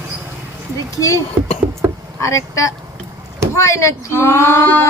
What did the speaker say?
দেখি আর একটা হয় নাকি।